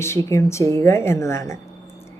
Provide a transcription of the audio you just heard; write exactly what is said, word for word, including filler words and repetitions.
അന്വേഷിക്കുകയും ചെയ്യുക എന്നതാണ്.